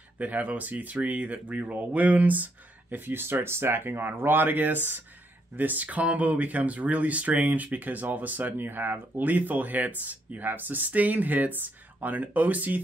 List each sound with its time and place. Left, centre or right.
0.2 s speech: right